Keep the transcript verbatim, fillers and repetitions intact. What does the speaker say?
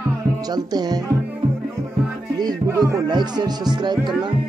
चलते हैं। Please video को like share subscribe करना।